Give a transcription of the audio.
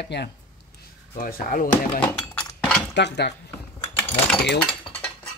Nha. Rồi xả luôn anh em ơi. Tắt tắt 1 triệu.